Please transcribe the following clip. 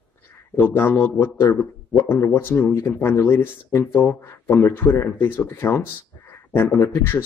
It'll download under What's New, you can find their latest info from their Twitter and Facebook accounts. And under Pictures